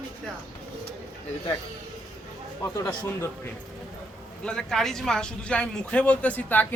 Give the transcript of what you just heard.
এই যে দেখ কতটা সুন্দর প্রিন্ট। এগুলো যে কারিজমা, শুধু যে আমি মুখে বলতেছি তা।